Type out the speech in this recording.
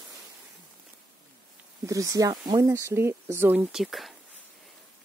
Друзья, мы нашли зонтик.